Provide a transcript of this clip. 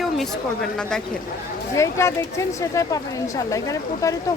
Miss করবেন না। দেখেন যেটা দেখছেন সেটাই পাবেন ইনশাল্লাহ, এখানে প্রতারিত।